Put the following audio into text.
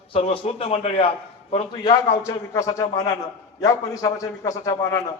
सर्व सुज्ञ मंडळी आहात, परंतु या गावच्या विकासाच्या मानानं, या परिसराच्या विकासाच्या मानानं.